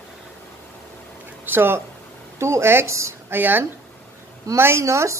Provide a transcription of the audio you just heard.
So, 2x, ayan, minus